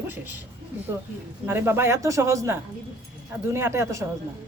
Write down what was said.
শেষ। কিন্তু আরে বাবা, এত সহজ না, দুনিয়াটা এত সহজ না।